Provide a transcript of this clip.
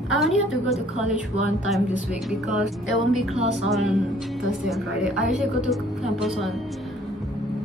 I only have to go to college one time this week because there won't be class on Thursday and Friday. I usually go to campus on